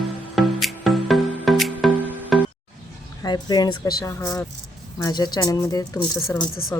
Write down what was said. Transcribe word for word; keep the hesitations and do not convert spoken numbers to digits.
Hi friends, कशा आहात? माझ्या चॅनलमध्ये तुमचं सर्वांचं स्वागत.